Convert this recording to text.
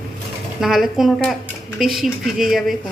নাহলে কোনোটা বেশি ভিজে যাবে।